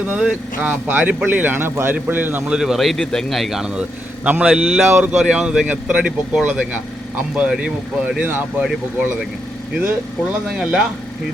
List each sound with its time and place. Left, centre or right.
0.0 s speech: centre
2.5 s speech: centre
4.2 s a man's voice: centre
4.4 s speech: centre
4.9 s speech: right
5.1 s speech: centre
8.6 s speech: centre
10.5 s speech: centre